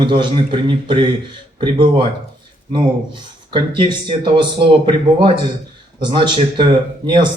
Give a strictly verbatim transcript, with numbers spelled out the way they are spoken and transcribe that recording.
Мы должны при, при, пребывать. Ну, в контексте этого слова «пребывать» значит э, не.